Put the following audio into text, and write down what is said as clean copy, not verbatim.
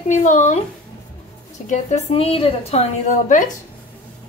Me long to get this kneaded a tiny little bit.